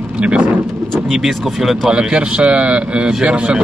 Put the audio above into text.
Niebieski. Niebiesko-fioletowy. Ale pierwsze